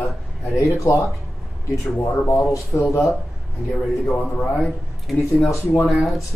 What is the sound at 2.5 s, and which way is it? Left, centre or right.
Speech, left.